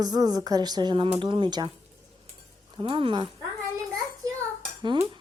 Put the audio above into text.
Hızlı hızlı karıştıracaksın ama durmayacaksın. Tamam mı? Bak anne kaçıyor. Hı?